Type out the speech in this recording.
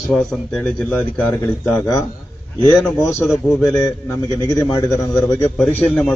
ವಿಶ್ವಾಸ ಅಂತೇಳಿ ಜಿಲ್ಲಾಧಿಕಾರಿಗಳಿದ್ದಾಗ ಏನು ಮೋಸದ ಭೂಬೆಲೆ ನಮಗೆ ನಿಗದಿ ಮಾಡಿದಾರೆ ಅನ್ನೋದರ ಬಗ್ಗೆ ಪರಿಶೀಲನೆ.